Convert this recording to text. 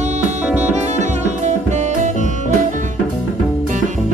(no speech)